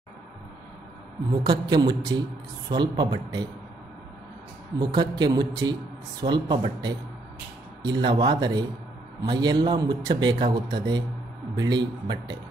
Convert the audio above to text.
ಮುಖಕ್ಕೆ ಮುಚ್ಚಿ ಸ್ವಲ್ಪ ಬಟ್ಟೆ, ಮುಖಕ್ಕೆ ಮುಚ್ಚಿ ಸ್ವಲ್ಪ ಬಟ್ಟೆ, ಇಲ್ಲವಾದರೆ ಮೈಯೆಲ್ಲ ಮುಚ್ಚಬೇಕಾಗುತ್ತದೆ ಬಿಳಿ ಬಟ್ಟೆ.